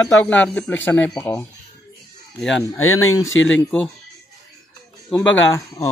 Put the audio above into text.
Tawag na Hardiflex sa nepa ko. Ayan. Ayan na yung ceiling ko. Kumbaga, oh.